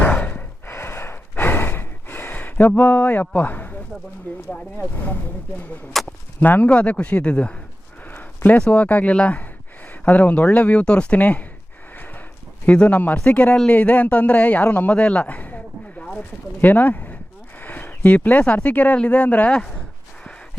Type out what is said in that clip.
ಯಪ್ಪ ಯಪ್ಪ, ನನಗೂ ಅದೇ ಖುಷಿ ಇದ್ದಿದ್ದು. ಪ್ಲೇಸ್ ಹೋಗೋಕ್ಕಾಗಲಿಲ್ಲ, ಆದರೆ ಒಂದು ಒಳ್ಳೆ ವ್ಯೂ ತೋರಿಸ್ತೀನಿ. ಇದು ನಮ್ಮ ಅರಸೀಕೆರೆಯಲ್ಲಿ ಇದೆ ಅಂತಂದರೆ ಯಾರೂ ನಂಬೋದೇ ಇಲ್ಲ. ಏನ ಈ ಪ್ಲೇಸ್ ಅರಸೀಕೆರೆಯಲ್ಲಿ ಇದೆ ಅಂದರೆ.